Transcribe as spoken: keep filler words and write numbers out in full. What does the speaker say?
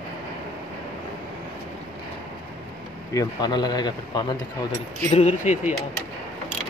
ये हम पाना लगाएगा, फिर पाना दिखा उधर उधर उधर से ऐसे ही आप।